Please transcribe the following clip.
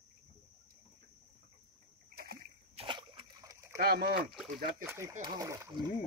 Tá, mano. Cuidado que esse tem ferrão, mano.